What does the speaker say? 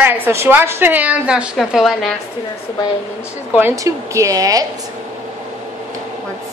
Alright, so she washed her hands. Now she's going to throw that nastiness away. And then she's going to get, once